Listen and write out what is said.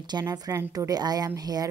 Channel friend, today I am here.